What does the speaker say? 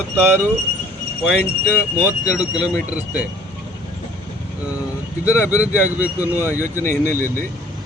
36.32 kilometre ರಸ್ತೆ, ಇದರ ಅಭಿವೃದ್ಧಿ ಆಗಬೇಕು ಅನ್ನುವ ಯೋಜನೆ ಹಿನ್ನೆಲೆಯಲ್ಲಿ.